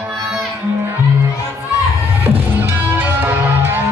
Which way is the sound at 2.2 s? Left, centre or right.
Right.